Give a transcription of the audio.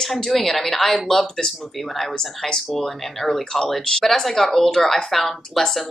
Time doing it. I mean, I loved this movie when I was in high school and in early college, but as I got older, I found less and